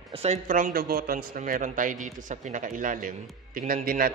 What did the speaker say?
Aside from the buttons na meron tayo dito sa pinakailalim, tingnan din natin.